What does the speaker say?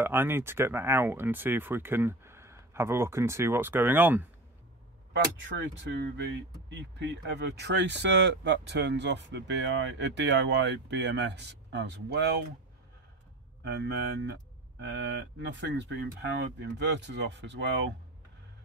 I need to get that out and see if we can have a look and see what's going on. Battery to the EPEVER Tracer, that turns off the DIYBMS as well. And then nothing's being powered, the inverter's off as well.